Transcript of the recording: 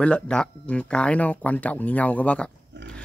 Với lợn đá cái nó quan trọng như nhau các bác ạ.